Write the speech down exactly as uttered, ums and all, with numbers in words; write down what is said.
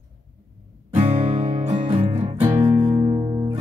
(no speech)